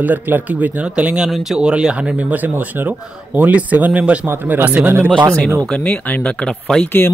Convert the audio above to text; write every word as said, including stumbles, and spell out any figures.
హవల్దార్ క్లర్క్కి పెట్టినాను. తెలంగాణ నుంచి overall hundred members ఏమో వస్తున్నారు. Only seven members మాత్రమే. సెవెన్ మెంబర్స్ నేను ఒకరిని. అండ్ అక్కడ ఫైవ్ కే.